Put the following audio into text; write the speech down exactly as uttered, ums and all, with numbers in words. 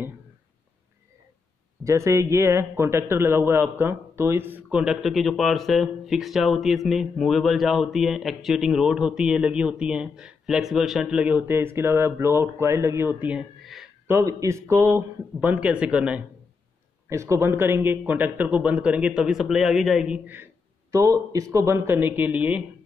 जैसे ये है कॉन्टैक्टर लगा हुआ है आपका, तो इस कॉन्टैक्टर के जो पार्ट्स है, फिक्स जा होती है, इसमें मूवेबल जा होती है, एक्चुएटिंग रोड होती है लगी होती है, फ्लेक्सिबल शंट लगे होते हैं, इसके अलावा blow out coil लगी होती है। तो अब इसको बंद कैसे करना है, इसको बंद करेंगे, कॉन्टैक्टर को बंद करेंगे तभी सप्लाई आगे जाएगी। तो इसको बंद करने के लिए।